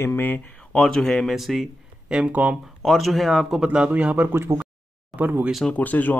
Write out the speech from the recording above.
MA और जो है MSc, MCom। और जो है आपको बतला दूं यहाँ पर कुछ पर वोकेशनल कोर्सेज जो।